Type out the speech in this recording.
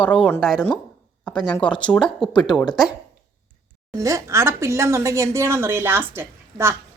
കുറവുണ്ടായിരുന്നു. അപ്പം ഞാൻ കുറച്ചുകൂടെ ഉപ്പിട്ട് കൊടുത്തേ. ഇത് അടപ്പില്ലെന്നുണ്ടെങ്കിൽ എന്ത് ചെയ്യണമെന്നറിയാം? ലാസ്റ്റ് ദാ.